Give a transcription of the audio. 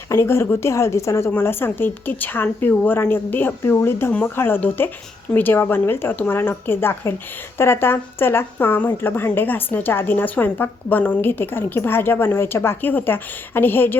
आणि घरगुती हळदीचं ना तुम्हाला सांगते, इतकी छान प्युअर आणि अगदी पिवळी धमक हळद होते. मी जेव्हा बनवेल तेव्हा तुम्हाला नक्कीच दाखवेल. तर आता चला म्हटलं भांडे घासण्याच्या आधी ना स्वयंपाक बनवून घेते, कारण की भाज्या बनवायच्या बाकी होत्या. आणि हे जे